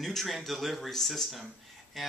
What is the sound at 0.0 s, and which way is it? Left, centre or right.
Speech, centre.